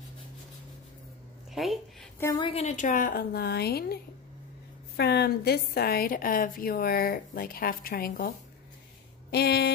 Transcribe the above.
Okay, then we're going to draw a line from this side of your like half triangle, and